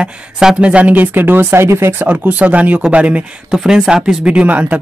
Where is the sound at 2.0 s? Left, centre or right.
Right.